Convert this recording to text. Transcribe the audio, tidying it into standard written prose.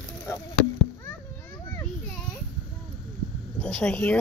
That's right here.